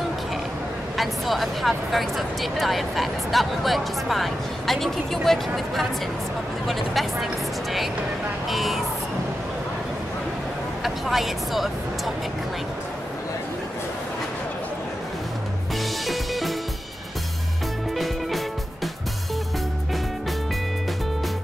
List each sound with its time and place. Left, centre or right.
0.9 s speech: centre
6.7 s speech: centre
8.5 s speech: centre
10.8 s speech: centre
16.1 s music: centre
17.9 s music: centre